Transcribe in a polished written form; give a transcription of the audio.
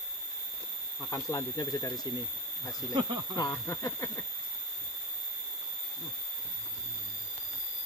Makan selanjutnya bisa dari sini hasilnya.